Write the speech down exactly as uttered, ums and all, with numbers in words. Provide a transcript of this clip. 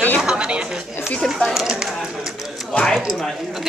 If you can find it. Why do my